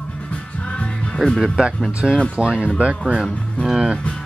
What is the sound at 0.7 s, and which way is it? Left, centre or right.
Music, left.